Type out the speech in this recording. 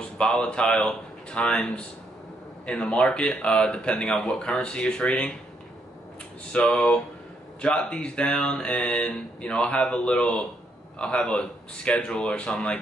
Volatile times in the market, depending on what currency you're trading. So jot these down, and you know, I'll have a schedule or something like